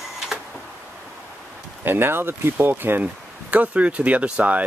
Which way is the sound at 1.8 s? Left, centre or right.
Right.